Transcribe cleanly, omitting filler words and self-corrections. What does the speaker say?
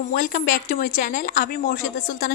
Welcome back to my channel. আমি মোর্শেদা সুলতানা।